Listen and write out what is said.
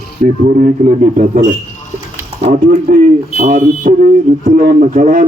మీ పూర్వీకులే, మీ పెద్దలే. అటువంటి ఆ వృత్తిలో ఉన్న కళా.